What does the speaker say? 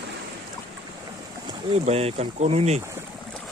Banyak ikan kono ini.